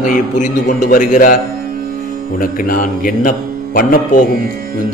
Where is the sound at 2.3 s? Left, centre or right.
Left.